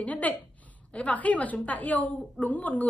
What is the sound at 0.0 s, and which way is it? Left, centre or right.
A woman's voice, left.